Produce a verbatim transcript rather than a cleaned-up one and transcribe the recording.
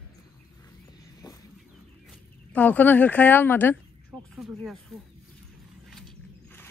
Balkona hırkayı almadın. Çok su duruyor su.